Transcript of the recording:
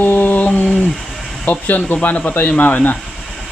Option kung paano patay yung makina.